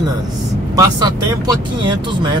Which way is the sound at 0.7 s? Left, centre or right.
Centre.